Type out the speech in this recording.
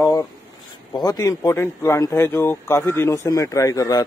और बहुत ही important plant है जो काफ़ी दिनों से मैं ट्राई कर रहा।